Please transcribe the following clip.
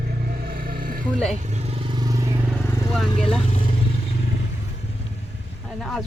फुल आहे वांग्याला. आणि.